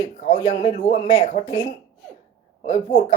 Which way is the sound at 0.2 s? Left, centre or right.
Left.